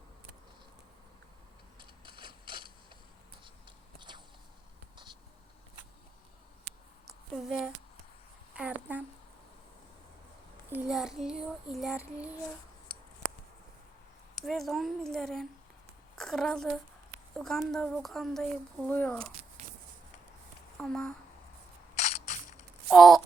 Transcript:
Ve Erdem ilerliyor, ilerliyor. Ve zombilerin kralı Uganda Buganda'yı buluyor. Ama o.